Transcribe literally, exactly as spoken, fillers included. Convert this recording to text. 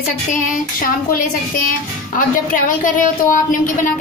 सकते हैं, शाम को ले सकते हैं। आप जब ट्रैवल कर रहे हो तो आप निमकी बना के।